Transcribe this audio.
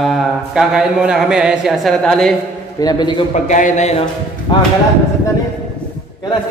Kakain muna kami. Ayan si Asar at Ali. Pinabili kong pagkain na yun, no? Ah, kalas, sandali. Kalas.